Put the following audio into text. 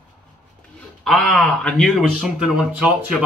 Ah, I knew there was something I want to talk to you about.